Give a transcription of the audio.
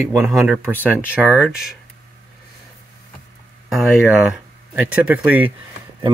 100% charge. I typically am